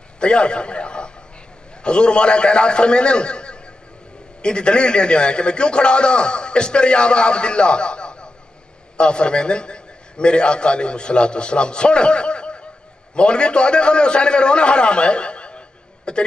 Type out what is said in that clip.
تیار فرمایا ہا۔ حضور مولا کائنات فرمیندن، ایندی دلیل ݙیندے ہوئے کہ میں کیوں کھڑا آہداں، اصبر یا ابا عبداللہ۔ آپ فرمیندن، میرے آقا علیہ الصلوٰۃ والسلام، سݨ، مولوی توں آہدے غم حسین میں رونا حرام ہے، تیری۔